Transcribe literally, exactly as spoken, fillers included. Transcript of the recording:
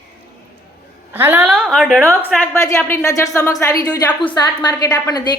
હાલો હાલો, અઢળક શાકભાજી આપણી નજર સમક્ષ આવી જોઈ છે. આખું શાક માર્કેટ આપણને દેખ.